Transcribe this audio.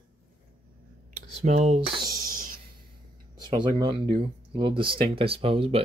Smells like Mountain Dew. A little distinct, I suppose, but.